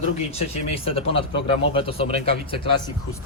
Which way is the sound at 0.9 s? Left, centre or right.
Centre.